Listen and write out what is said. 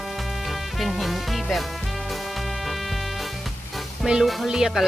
เป็นหินที่แบบ ไม่รู้เขาเรียกอะไร